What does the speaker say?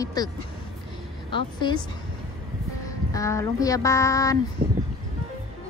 ตึก ออฟฟิศ โรงพยาบาล